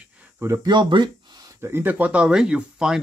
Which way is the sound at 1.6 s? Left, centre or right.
Right.